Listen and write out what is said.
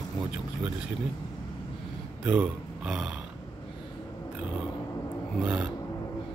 Mojok juga di sini. Tuh, tuh. Nah.